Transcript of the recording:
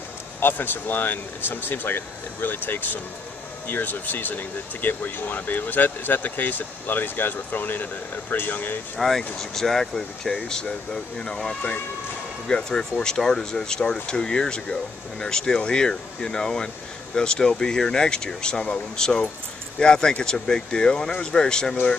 Offensive line, it seems like it really takes some years of seasoning to get where you want to be. Is that the case that a lot of these guys were thrown in at a pretty young age? I think it's exactly the case. You know, I think we've got 3 or 4 starters that started 2 years ago, and they're still here, you know, and they'll still be here next year, some of them. So, yeah, I think it's a big deal, and it was very similar.